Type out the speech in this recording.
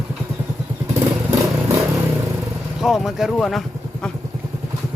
ท่อมันก็รั่วเนาะอ่ะ